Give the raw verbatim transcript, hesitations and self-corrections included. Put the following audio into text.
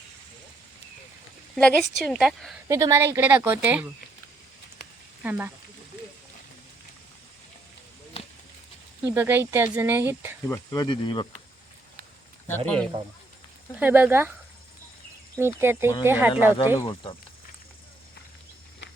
लगेच चिमतात. मी तुम्हाला इकडे दाखवते, थांबा. ही बघा, इथे अजून आहेत. हे बघ, हे बघ दीदी, हे बघ. भारी आहे काम. हे बघा, मी इथे आता इथे हात लावते. बोलतात.